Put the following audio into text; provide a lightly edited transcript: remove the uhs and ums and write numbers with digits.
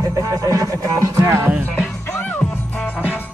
Yeah.